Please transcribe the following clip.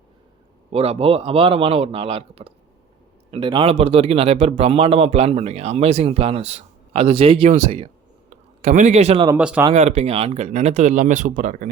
ஒரு அபாரமான ஒரு நாளாக இருக்கப்படுது. இன்றைய நாளை பொறுத்த வரைக்கும் நிறைய பேர் பிரம்மாண்டமாக பிளான் பண்ணுவீங்க. அமேசிங் பிளானர்ஸ், அது ஜெயிக்கவும் செய்யும். கம்யூனிகேஷனில் ரொம்ப ஸ்ட்ராங்காக இருப்பீங்க ஆண்கள். நினைத்தது எல்லாமே சூப்பராக இருக்குது.